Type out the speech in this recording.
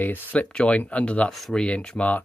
Slip joint under that 3-inch mark.